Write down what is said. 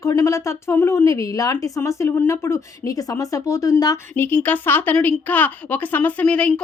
కొండమల తత్వములు ఉన్నవి. ఇలాంటి సమస్యలు ఉన్నప్పుడు నీకు సమస్య పోతుందా? నీకు ఇంకా సాతనుడు ఇంకా ఒక సమస్య మీద ఇంకో